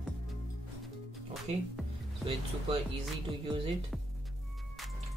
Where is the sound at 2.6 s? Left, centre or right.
Centre.